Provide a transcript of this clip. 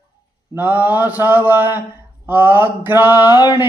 ನಾಸವ ಆಘ್ರಾಣಿ.